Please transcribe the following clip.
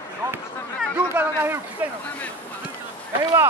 Długa na nachyłki, daj no. Ewa!